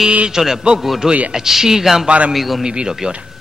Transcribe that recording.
ဆိုတဲ့ပုဂ္ဂိုလ်တို့ရဲ့အခြေခံပါရမီကိုမှီပြီးတော့ပြောတာ။